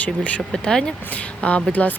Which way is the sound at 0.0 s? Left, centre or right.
Left.